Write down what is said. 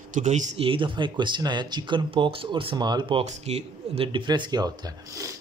तो गाइस एक दफ़ा एक क्वेश्चन आया, चिकन पॉक्स और स्मॉल पॉक्स की अंदर डिफरेंस क्या होता है।